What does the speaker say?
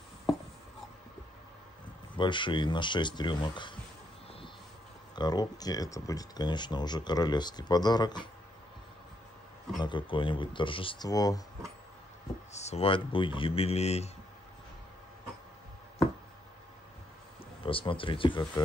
Большие на 6 рюмок коробки. Это будет, конечно, уже королевский подарок на какое-нибудь торжество, свадьбу, юбилей. Посмотрите, какая.